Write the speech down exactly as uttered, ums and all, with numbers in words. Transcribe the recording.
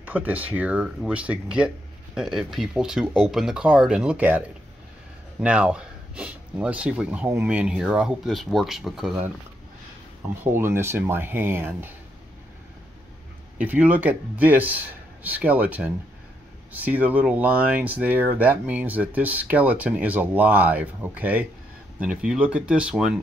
Put this here was to get uh, people to open the card and look at it. Now, let's see if we can home in here. I hope this works because I, I'm holding this in my hand. If you look at this skeleton, see the little lines there? That means that this skeleton is alive, okay? And if you look at this one,